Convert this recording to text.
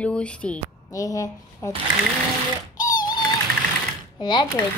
Lucy. ये है।